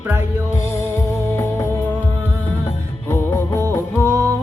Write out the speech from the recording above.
ประโยชน์ โฮโฮโฮ